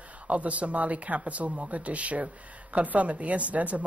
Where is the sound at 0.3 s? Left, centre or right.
Right.